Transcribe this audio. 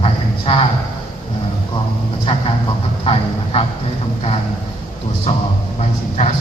ภัยแห่งชาติ กองบัญชาการกองทัพไทยนะครับ ได้ทำการตรวจสอบใบสินค้า